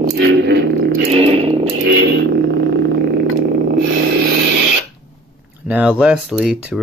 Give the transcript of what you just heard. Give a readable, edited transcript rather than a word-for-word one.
Now lastly, to